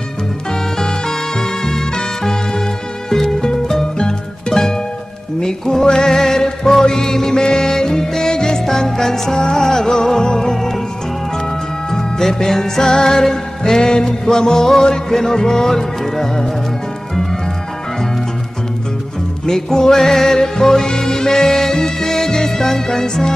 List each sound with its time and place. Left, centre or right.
0.5 s music: centre
11.9 s music: centre
19.4 s music: centre